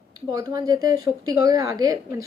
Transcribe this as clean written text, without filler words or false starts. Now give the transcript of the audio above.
বর্ধমান যেতে শক্তিগড়ের আগে, মানে।